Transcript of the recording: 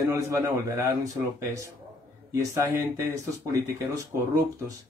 No les van a volver a dar un solo peso. Y esta gente, estos politiqueros corruptos,